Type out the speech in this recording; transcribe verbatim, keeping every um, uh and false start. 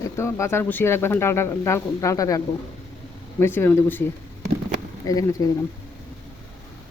এই তো বাজার গুছিয়ে রাখবো এখন, ডালটা ডাল ডালটা রাখবো মির্চির মধ্যে গুছিয়ে, এই যেখানে ছুঁয়ে দিলাম।